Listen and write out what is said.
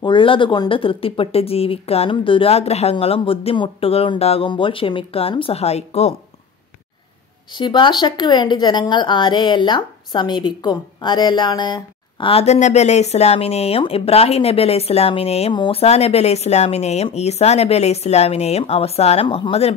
ഉള്ളതുകൊണ്ട് തൃപ്തിപ്പെട്ട് ജീവിക്കാനും ദുരാഗ്രഹങ്ങളും ബുദ്ധിമുട്ടുകളുണ്ടാകുമ്പോൾ ക്ഷമിക്കാനും സഹായിക്കും. ശിപാർശക്ക് വേണ്ടി ജനങ്ങൾ ആരെയെല്ലാം സമീപിക്കും? ആരെയെല്ലാണ്? ആദം നബി അലൈഹി ഇസ്ലാമിനെയും ഇബ്രാഹിം നബി അലൈഹി ഇസ്ലാമിനെയും മൂസാ നബി അലൈഹി ഇസ്ലാമിനെയും ഈസാ നബി അലൈഹി ഇസ്ലാമിനെയും അവസാനം മുഹമ്മദ് നബി.